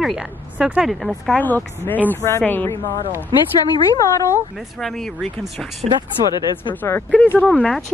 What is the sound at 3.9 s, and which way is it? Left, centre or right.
Speech, left.